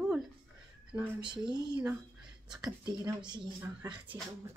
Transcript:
حنا مشينا تقدينا وجينا أختي هما.